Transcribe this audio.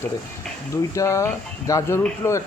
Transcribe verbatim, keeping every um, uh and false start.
দুইটা গাজর উঠলো।